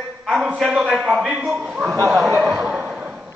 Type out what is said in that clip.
Anunciándote el pan Bimbo.